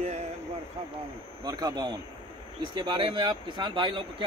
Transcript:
ये बरखा 52। बरखा 52। इसके बारे में आप किसान भाई लोगों को क्या